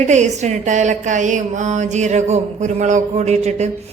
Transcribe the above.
Taste ഉണ്ട് കേട്ടോ. ഏലക്കായും ജീരകവും കുരുമുളകൊക്കെ കൂടി ഇട്ടിട്ട്.